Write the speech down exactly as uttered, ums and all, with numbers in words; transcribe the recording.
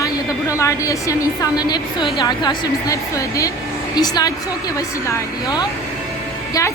Ya da buralarda yaşayan insanların hep söylediği, arkadaşlarımızın hep söylediği işler çok yavaş ilerliyor. Gerçekten.